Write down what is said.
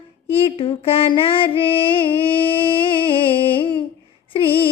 ఇటు కనరే. శ్రీ.